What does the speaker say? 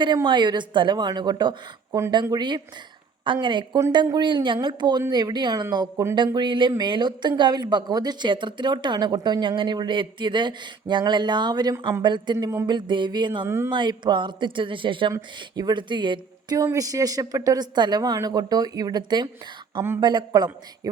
മനോഹരമായ ഒരു സ്ഥലമാണ് കേട്ടോ കുണ്ടംകുഴി. അങ്ങനെ കുണ്ടംകുഴിയിൽ ഞങ്ങൾ പോകുന്നത് എവിടെയാണെന്നോ? കുണ്ടംകുഴിയിലെ മേലോത്തുംകാവിൽ ഭഗവതി ക്ഷേത്രത്തിലോട്ടാണ് കേട്ടോ ഞങ്ങളിവിടെ എത്തിയത്. ഞങ്ങളെല്ലാവരും അമ്പലത്തിന്റെ മുമ്പിൽ ദേവിയെ നന്നായി പ്രാർത്ഥിച്ചതിന് ശേഷം ഇവിടുത്തെ ഏറ്റവും വിശേഷപ്പെട്ട ഒരു സ്ഥലമാണ് കേട്ടോ ഇവിടുത്തെ അമ്പലക്കുളം.